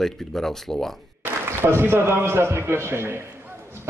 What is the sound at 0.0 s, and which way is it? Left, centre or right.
Speech, centre.